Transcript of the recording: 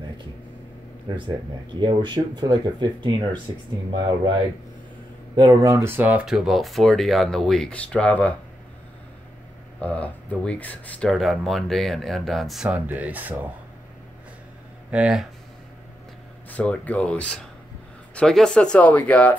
Mackie. There's that Mackie. Yeah, we're shooting for like a 15 or 16 mile ride. That'll round us off to about 40 on the week. Strava, the weeks start on Monday and end on Sunday, so so it goes. So I guess that's all we got.